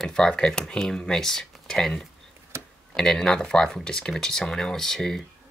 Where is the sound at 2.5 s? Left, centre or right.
Right.